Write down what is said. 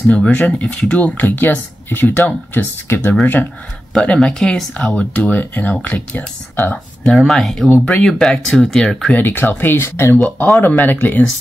New version. If you do, click yes. If you don't, just skip the version. But in my case, I will do it and I will click yes. Oh, never mind. It will bring you back to their Creality Cloud page and will automatically